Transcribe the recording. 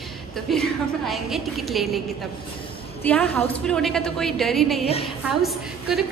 तो फिर हम आएंगे, टिकट ले लेंगे तब। तो यहाँ हाउसफुल होने का तो कोई डर ही नहीं है। हाउस को।